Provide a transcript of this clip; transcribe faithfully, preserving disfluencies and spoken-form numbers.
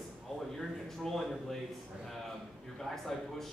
Always, you're in control on your blades. Right. Um, your backside push.